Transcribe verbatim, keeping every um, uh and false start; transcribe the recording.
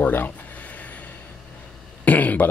Out. But